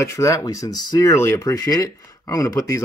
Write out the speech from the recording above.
Much for that. We sincerely appreciate it. I'm going to put these